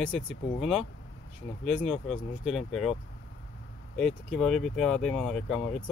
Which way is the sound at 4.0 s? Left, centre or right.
Centre.